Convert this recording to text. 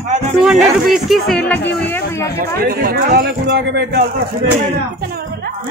200 rupees की cell लगी हुई है भैया के पास।